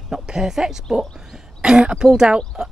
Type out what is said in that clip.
Not perfect, but I pulled out.